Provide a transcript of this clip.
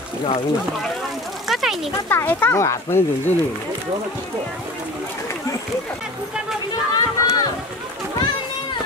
कता हिँडेको? कता यता? म हात पनि धुन्छु नि।